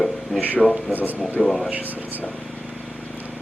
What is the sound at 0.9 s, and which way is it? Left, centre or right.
A man's voice, right.